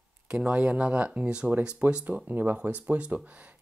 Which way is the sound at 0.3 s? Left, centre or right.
Centre.